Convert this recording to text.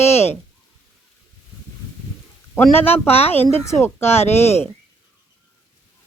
ஒன்னதான்ப்பா, எந்திரிச்சு உக்காரு.